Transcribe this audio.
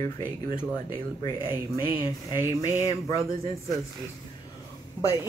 Fed. Give us Lord daily bread. Amen. Amen, brothers and sisters. But